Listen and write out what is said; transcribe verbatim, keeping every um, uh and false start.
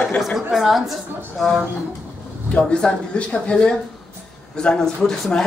Grüß Gott beieinander. Ähm, ja, wir sind die Lischkapelle. Wir sind ganz froh, dass wir